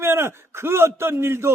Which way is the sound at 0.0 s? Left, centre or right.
Right.